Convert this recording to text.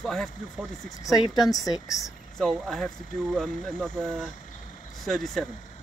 I have to do 46 So you've done 6. So I have to do another 37.